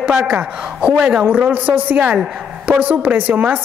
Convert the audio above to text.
Paca juega un rol social por su precio más